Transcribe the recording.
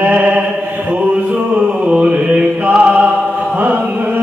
है हुजूर का हम।